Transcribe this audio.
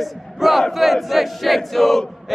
Bradford's a shithole.